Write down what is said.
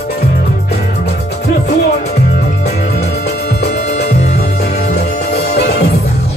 Just one.